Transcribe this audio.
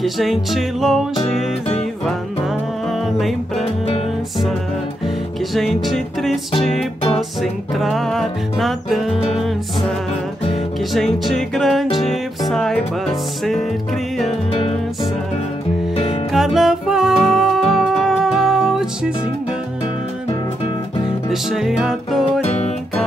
Que gente longe viva na lembrança, que gente triste possa entrar na dança, que gente grande saiba ser criança. Carnaval, desengano, deixei a dor em